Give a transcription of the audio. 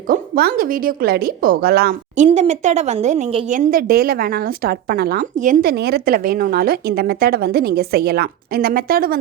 வாங்க வீடியோக்குள்ளாடி போகலாம். இந்த மெத்தடை வந்து நீங்கள் எந்த டேல வேணாலும் ஸ்டார்ட் பண்ணலாம். எந்த நேரத்தில் வேணும்னாலும் இந்த மெத்தடை வந்து நீங்கள் செய்யலாம். இந்த மெத்தடை வந்து.